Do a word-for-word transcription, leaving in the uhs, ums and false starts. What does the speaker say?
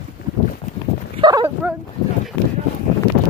Run.